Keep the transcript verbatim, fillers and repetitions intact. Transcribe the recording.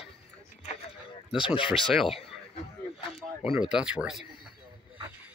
This one's for sale. Wonder what that's worth.